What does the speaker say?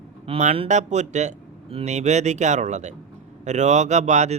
മണ്ടപ്പുറ്റ് നിവേദിക്കാറുള്ളത്. രോഗബാധിത.